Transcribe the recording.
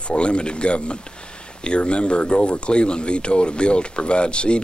For limited government. You remember Grover Cleveland vetoed a bill to provide seed